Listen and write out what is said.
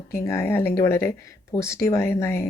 ആയ അല്ലെങ്കിൽ വളരെ പോസിറ്റീവായ.